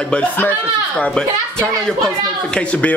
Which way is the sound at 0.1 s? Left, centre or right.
Centre.